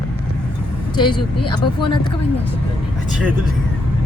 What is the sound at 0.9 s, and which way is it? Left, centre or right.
Speech, centre.